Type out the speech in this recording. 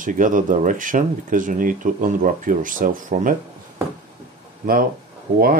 You got a direction because you need to unwrap yourself from it. Now, why?